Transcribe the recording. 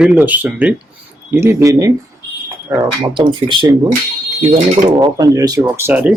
Drill వస్తుంది. ఇది దీని మొత్తం ఫిక్సింగ్. ఇవన్నీ కూడా ఓపెన్ చేసి ఒకసారి.